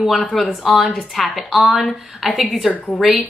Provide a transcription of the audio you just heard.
You want to throw this on, just tap it on. I think these are great.